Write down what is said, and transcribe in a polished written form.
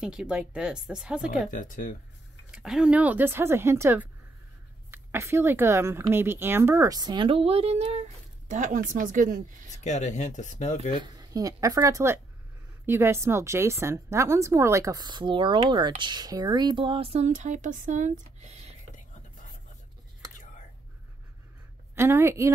Think you'd like this. This has like I like that too. I don't know. This has a hint of, I feel like maybe amber or sandalwood in there. That one smells good. And it's got a hint of smell good. Yeah, I forgot to let you guys smell Jason. That one's more like a floral or a cherry blossom type of scent. Anything on the bottom of the jar. And I, you know,